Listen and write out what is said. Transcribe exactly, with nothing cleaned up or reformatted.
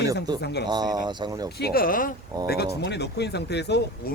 상태 상관없습니다. 아, 상관이 없고. 키가 어. 내가 주머니에 넣고 있는 상태에서.